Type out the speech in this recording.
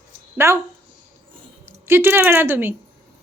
দাও, কিচ্ছু নেবে না তুমি।